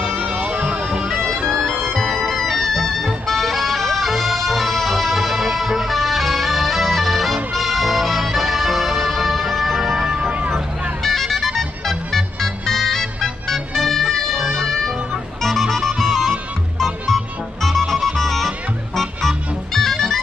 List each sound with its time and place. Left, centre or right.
0.2 s music: right
0.9 s music: centre
1.9 s music: centre
11.1 s music: centre